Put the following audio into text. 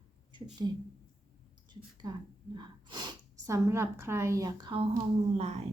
ชุดเด่น ชุดกันนะคะ สำหรับใครอยากเข้าห้องไลน์